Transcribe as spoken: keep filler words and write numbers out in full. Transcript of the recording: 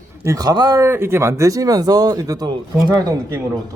이 가발 이렇게 만드시면서 이제 또 봉사활동 느낌으로 또.